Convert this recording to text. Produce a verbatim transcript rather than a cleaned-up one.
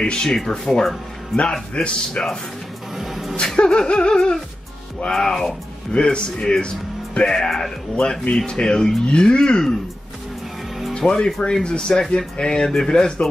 Shape, or form. Not this stuff. Wow, this is bad, let me tell you. twenty frames a second, and if it has the